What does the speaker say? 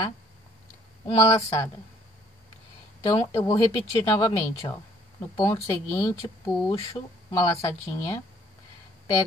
Uma laçada. Então, eu vou repetir novamente, ó. No ponto seguinte, puxo uma laçadinha, pego.